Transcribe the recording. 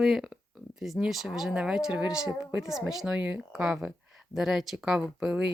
Пізніше вже на вечір вирішили попити смачної кави. До речі, каву пили.